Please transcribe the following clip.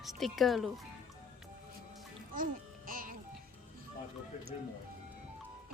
สติกเกอร์ลูก Maar het is heel mooi.